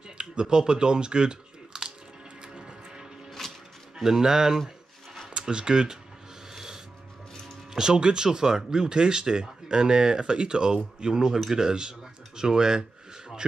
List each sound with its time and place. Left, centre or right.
0.2 s speech: right
2.4 s a sound: right
3.4 s a sound: centre
3.9 s speech: centre
6.5 s music: centre
7.7 s speech: centre